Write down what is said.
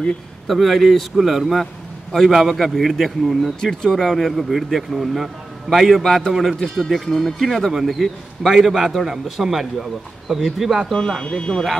तपाईँ अहिले स्कुलहरूमा अभिभावकका भिड देख्नुहुन्न, चिट चोराउनेहरूको भिड देख्नुहुन्न, बाहिर वातावरणहरू त्यस्तो देख्नुहुन्न। किन त भनेदेखि बाहिर वातावरण हाम्रो सम्हालियो। अब भित्री वातावरणलाई हामीले एकदम राम्रो।